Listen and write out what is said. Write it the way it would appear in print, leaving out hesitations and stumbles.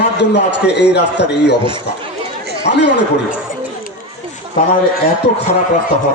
জন্য আজকে এই রাস্তার এই অবস্থা আমি মনে করি। তা নাহলে এত খারাপ রাস্তা হওয়ার।